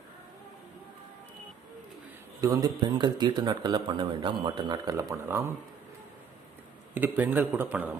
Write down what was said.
இது வந்து பெண்கள் தீட்டு நாட்களில் பண்ண வேண்டாம், மற்ற நாட்களில் பண்ணலாம். இது பெண்கள் கூட பண்ணலாம்.